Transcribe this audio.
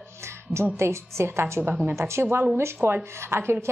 De um texto dissertativo argumentativo, o aluno escolhe aquilo que